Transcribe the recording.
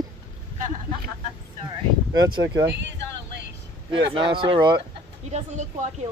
Sorry. That's okay. He is on a leash. Yeah, no, it's all right. He doesn't look like he'll